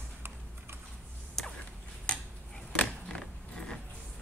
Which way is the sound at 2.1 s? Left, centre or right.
Centre.